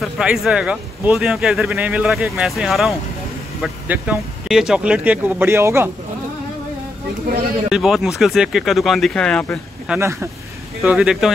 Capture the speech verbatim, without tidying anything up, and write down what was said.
Surprise रहेगा। बोल दिया हूँ कि इधर भी नहीं मिल रहा केक, मैं ऐसे ही आ रहा हूँ, बट देखता हूँ कि ये चॉकलेट केक बढ़िया होगा। बहुत मुश्किल से एक केक का दुकान दिखा है यहाँ पे, है ना। तो अभी देखता हूँ।